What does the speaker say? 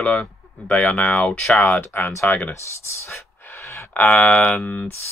They are now Chad antagonists. And